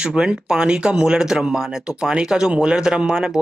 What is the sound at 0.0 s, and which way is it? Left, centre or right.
Speech, right.